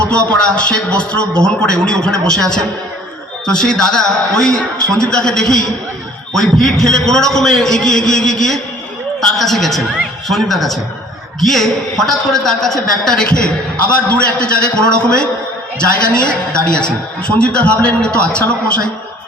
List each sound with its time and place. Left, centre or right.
0.0 s a man's voice: centre